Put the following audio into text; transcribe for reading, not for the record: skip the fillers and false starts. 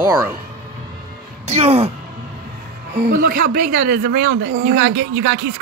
Tomorrow. Well, look how big that is around it. You gotta keep.